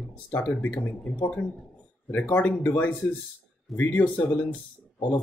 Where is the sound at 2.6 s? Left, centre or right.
Left.